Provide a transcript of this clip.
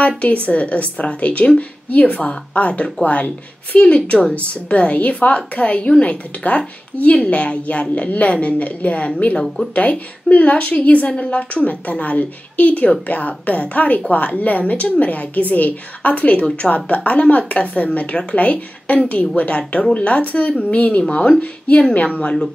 አዲስ ስትራቴጂም ይፋ አድርጓል። ፊል ጆንስ በይፋ ከዩናይትድ ጋር ይለያያል። ለምን ለሚለው ጉዳይ ምላሽ ይዘንላችሁ መጥተናል። ኢትዮጵያ በታሪኳ ለመጀመሪያ ጊዜ አትሌቶቿ በዓለም አቀፍ መድረክ ላይ እንዲወዳደሩላት ሚኒማውን የሚያሟሉ።